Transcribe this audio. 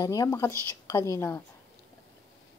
الثانية ما غاديش تبقى لينا.